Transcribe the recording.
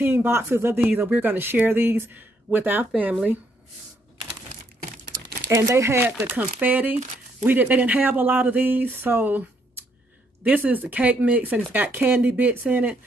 Boxes of these, and we're going to share these with our family. And they had the confetti. They didn't have a lot of these, so this is the cake mix, and it's got candy bits in it.